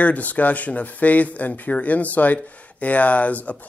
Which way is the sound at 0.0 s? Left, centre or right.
Left.